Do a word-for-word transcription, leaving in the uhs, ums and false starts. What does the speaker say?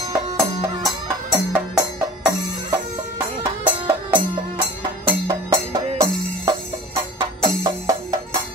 (no speech)